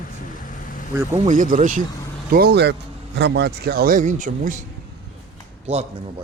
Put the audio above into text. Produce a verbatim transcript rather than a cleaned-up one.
У якому є, до речі, туалет громадський, але він чомусь платний, ми бачимо.